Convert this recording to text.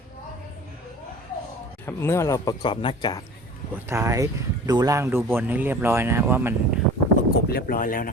ครับเมื่อเราประกอบหน้ากากหัวท้ายดูล่างดูบนให้เรียบร้อยนะว่ามันประกบเรียบร้อยแล้วนะ